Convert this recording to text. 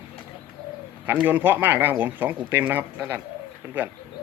ขันยนต์เพราะมากนะครับผมสองกุกเต็มนะครับด้านๆเพื่อนๆ